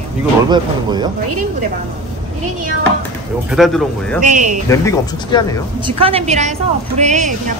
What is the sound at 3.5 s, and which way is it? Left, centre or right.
Speech, centre.